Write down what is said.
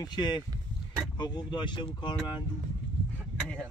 که حقوق داشته بود، کارمند بود.